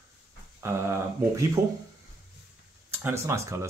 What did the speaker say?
More people, and it's a nice color.